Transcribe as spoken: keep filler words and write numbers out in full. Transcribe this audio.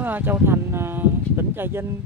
Châu Thành, tỉnh Trà Vinh.